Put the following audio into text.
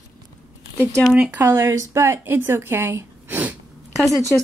the donut colors, but it's okay because it's just